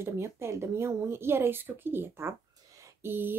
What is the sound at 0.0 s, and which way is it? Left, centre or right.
Speech, right.